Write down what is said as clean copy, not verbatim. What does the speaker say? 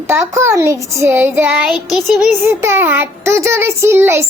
তখন কিচিমিচি তার হাত জোরে চিল্লাইছে।